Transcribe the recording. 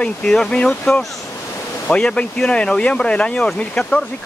22 minutos. Hoy es 21 de noviembre del año 2014.